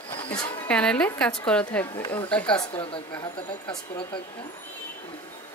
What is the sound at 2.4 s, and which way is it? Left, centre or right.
Speech, left.